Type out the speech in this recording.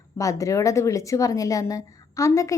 ഭദ്രയോടത് വിളിച്ചു പറഞ്ഞില്ല അന്ന്. അന്നൊക്കെ.